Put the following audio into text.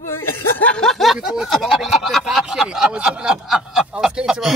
I was looking forward to writing up the fact sheet. I was keen to write.